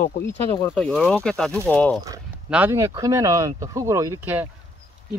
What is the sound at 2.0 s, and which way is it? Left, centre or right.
Speech, centre.